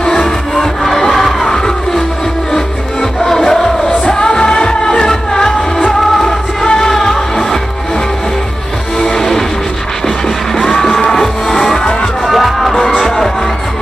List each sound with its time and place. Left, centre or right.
0.0 s music: centre
0.6 s crowd: centre
1.5 s music: centre
9.0 s music: centre
11.8 s music: left
12.3 s music: centre